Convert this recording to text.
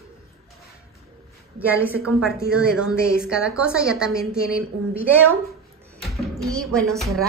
Ya les he compartido de dónde es cada cosa, ya también tienen un video. Y bueno, cerramos.